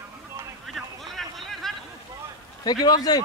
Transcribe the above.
Take it off, Zane.